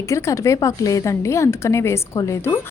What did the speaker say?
దగ్గర కరివేపాకు లేదండి, అందుకనే వేసుకోలేదు.